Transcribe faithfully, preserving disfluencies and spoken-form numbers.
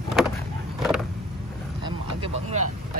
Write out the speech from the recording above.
Em mở cái bẩn ra.